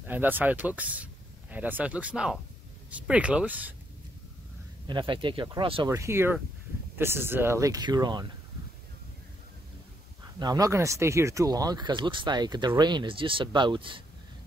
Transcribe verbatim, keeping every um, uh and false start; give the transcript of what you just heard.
And that's how it looks. And that's how it looks now. It's pretty close. And if I take you across over here, this is uh, Lake Huron. Now I'm not gonna stay here too long because it looks like the rain is just about.